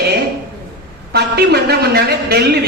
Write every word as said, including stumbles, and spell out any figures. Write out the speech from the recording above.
பட்டிமன்றம் முன்னாலே பெல்லு.